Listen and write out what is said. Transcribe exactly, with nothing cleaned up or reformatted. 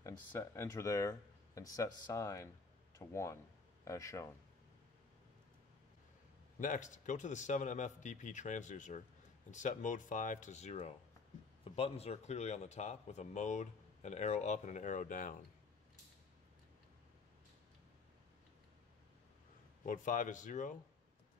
And set, enter there and set sine to one as shown. Next, go to the seven M F D P transducer and set mode five to zero. The buttons are clearly on the top with a mode, an arrow up, and an arrow down. Mode five is zero.